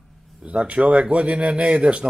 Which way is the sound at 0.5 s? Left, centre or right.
Right.